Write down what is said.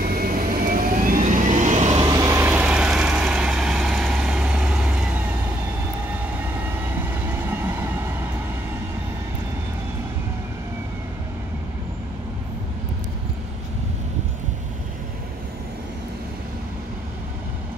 (no speech)